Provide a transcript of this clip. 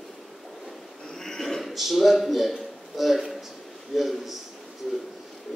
Trzyletnie, tak jak jest.